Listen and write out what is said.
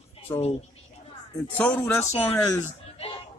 So in total, that song has